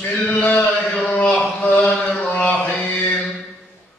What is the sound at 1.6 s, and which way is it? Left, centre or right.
Mantra, left.